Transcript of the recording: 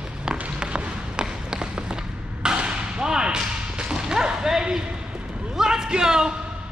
Five. Yes, baby! Let's go!